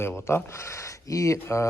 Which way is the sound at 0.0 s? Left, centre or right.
Left.